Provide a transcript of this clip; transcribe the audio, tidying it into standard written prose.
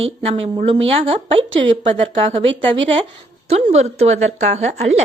நம்மை முழுமையாக பயிற்றுவிப்பதற்காகவே தவிர துன்புறுத்துவதற்காக அல்ல.